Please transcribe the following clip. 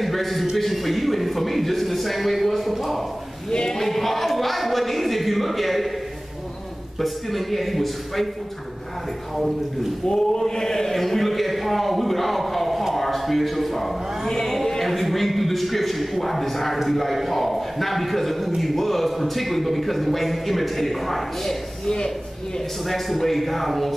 Grace is sufficient for you and for me, just in the same way it was for Paul. Yeah. I mean, Paul's life wasn't easy if you look at it. But still and yet, he was faithful to the God that called him to do. Oh, yeah. And when we look at Paul, we would all call Paul our spiritual father. Yeah. And we read through the scripture, oh, I desire to be like Paul. Not because of who he was particularly, but because of the way he imitated Christ. Yes, yes, yes. And so that's the way God wants